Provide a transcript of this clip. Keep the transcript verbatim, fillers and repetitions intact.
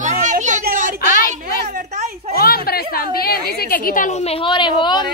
Ay, pues, hombres también. Dice que aquí están los mejores hombres.